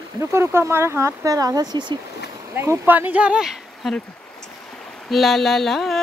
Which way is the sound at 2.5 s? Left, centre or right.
Right.